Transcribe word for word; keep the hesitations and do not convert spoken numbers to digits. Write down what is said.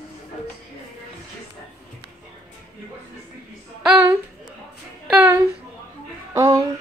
Um, um, um.